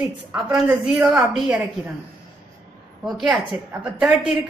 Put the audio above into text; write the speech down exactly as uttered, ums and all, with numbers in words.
Six. அப்புறம் அந்த ஜீரோவை அப்படியே இறக்கிடணும். ஓகே, சரி. அப்போ தேர்ட்டி இருக்கு.